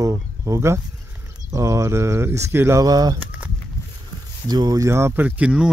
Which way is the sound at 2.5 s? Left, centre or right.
Right.